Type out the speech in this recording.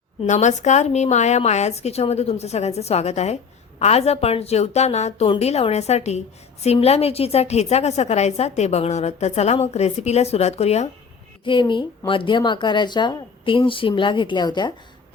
नमस्कार, मी माया, मायाज किचनमध्ये तुमचं सगळ्यांचं स्वागत आहे. आज आपण जेवताना तोंडी लावण्यासाठी सिमला मिरचीचा ठेचा कसा करायचा ते बघणार आहोत. तर चला मग रेसिपीला सुरुवात करूया. इथे मी मध्यम आकाराच्या 3 शिमला घेतल्या होत्या.